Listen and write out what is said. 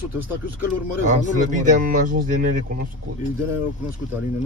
Ăsta crezut că-l urmăresc, dar nu-l Am slăbit de am ajuns de nerecunoscut. E de nerecunoscut, Aline.